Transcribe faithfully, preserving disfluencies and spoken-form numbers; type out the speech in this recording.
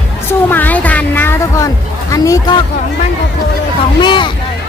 สู้มาให้ทันนะทุกคน อันนี้ก็ของบ้านโคโคเลยของแม่